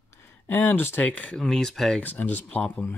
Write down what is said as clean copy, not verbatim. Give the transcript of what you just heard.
And just take these pegs and just plop them